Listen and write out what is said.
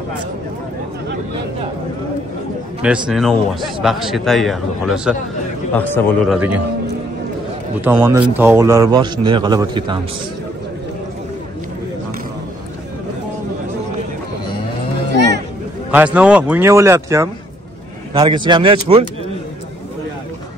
Mesni novvos baqishga tayyor, xudo xolasa baqsa bo'laveradigan. Bu tomonda tovuqlar bor, shunday qilib o'tib ketamiz. Qaysi novvos? Bunga bo'lyapti ekanmi? Narigisiga ham nechi pul?